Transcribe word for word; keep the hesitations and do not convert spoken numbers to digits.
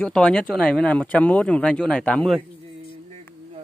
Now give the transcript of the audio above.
Chỗ to nhất chỗ này mới là một trăm mốt, nhưng mà chỗ này tám mươi.